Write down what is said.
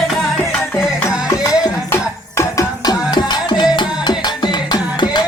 நானே நன்னே நானே நன்னா. தன்னம் தானே நானே நன்னே நானே.